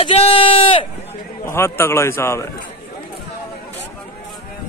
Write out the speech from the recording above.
बहुत तगड़ा हिसाब है।